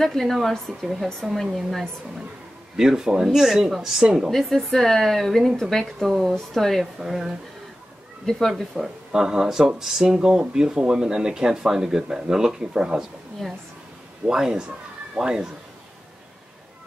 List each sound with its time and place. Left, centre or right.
0.0 s speech: centre
2.8 s speech: centre
4.3 s speech: centre
7.1 s speech: centre
8.3 s speech: centre
9.1 s speech: centre
14.2 s speech: centre
14.7 s children playing: right